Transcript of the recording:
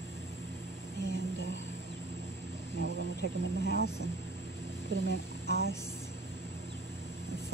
And now we're going to take them in the house and put them in ice.